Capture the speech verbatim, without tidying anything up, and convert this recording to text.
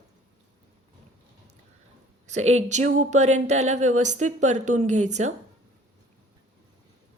So एकजीव होईपर्यंत याला व्यवस्थित परतून घ्यायचं.